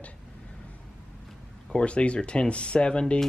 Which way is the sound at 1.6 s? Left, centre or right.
Left.